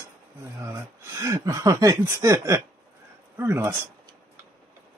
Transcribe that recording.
Right. Very nice.